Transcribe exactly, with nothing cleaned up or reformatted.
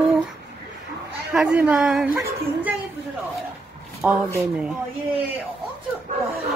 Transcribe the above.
하지만 털이 굉장히 부드러워요. 어, 네네. 어, 예, 엄청 와.